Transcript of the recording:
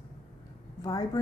Vibrant.